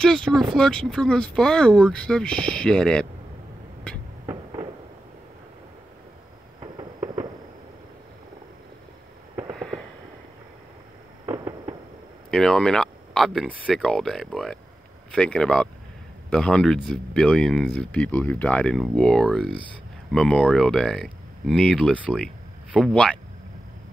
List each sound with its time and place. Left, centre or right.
0.0 s speech: centre
6.6 s fireworks: centre
11.2 s fireworks: centre
12.3 s speech: centre